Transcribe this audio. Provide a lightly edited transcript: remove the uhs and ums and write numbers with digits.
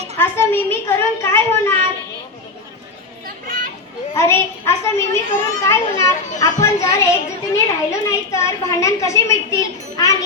असं मिमी करून काय होणार? अरे, असं मिमी करून काय होणार? आपण जर एकजुटीने राहिलो नाही तर भांडण कसे मिटतील? आणि